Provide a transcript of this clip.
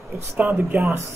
It's standard gas.